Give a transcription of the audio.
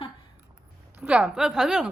그러니까 빨리 밥이랑.